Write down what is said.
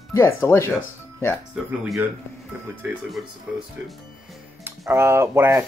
Yeah, it's delicious. Yeah. It's definitely good. Definitely tastes like what it's supposed to. What I